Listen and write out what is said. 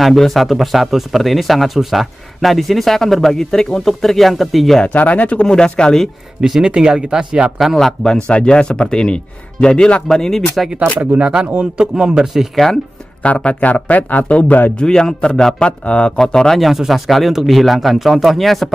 Ambil satu persatu seperti ini sangat susah. Nah, di sini saya akan berbagi trik untuk trik yang ketiga. Caranya cukup mudah sekali. Di sini tinggal kita siapkan lakban saja seperti ini. Jadi lakban ini bisa kita pergunakan untuk membersihkan karpet-karpet atau baju yang terdapat kotoran yang susah sekali untuk dihilangkan. Contohnya seperti